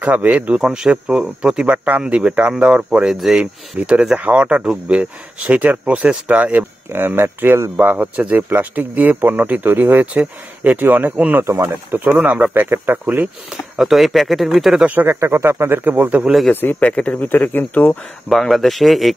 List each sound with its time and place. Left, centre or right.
0.0 s speech: right
0.6 s speech: centre
3.2 s speech: centre
3.7 s speech: centre
6.9 s speech: right
12.0 s speech: centre
12.5 s speech: right
13.7 s speech: centre
14.9 s speech: right
15.1 s speech: right
16.8 s speech: left
18.3 s speech: centre